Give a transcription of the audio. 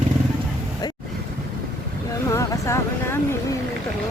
Ay, yung mga kasama namin. Ito.